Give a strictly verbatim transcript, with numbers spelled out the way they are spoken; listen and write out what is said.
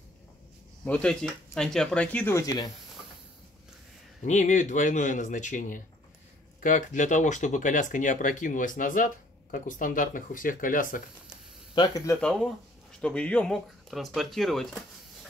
Вот эти антиопрокидыватели, они имеют двойное назначение. Как для того, чтобы коляска не опрокинулась назад, как у стандартных у всех колясок, так и для того, чтобы ее мог транспортировать.